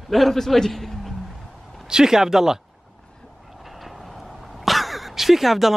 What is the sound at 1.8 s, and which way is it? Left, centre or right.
Speech, centre.